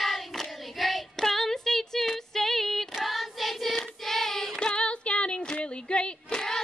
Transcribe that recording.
Scouting's really great. From state to state. From state to state. Girl Scouting's really great. Girl